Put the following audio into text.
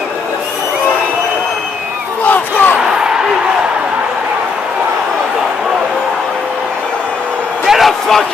Get a fucking